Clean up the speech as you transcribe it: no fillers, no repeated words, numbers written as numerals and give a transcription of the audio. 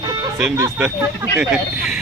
Same दिसतात.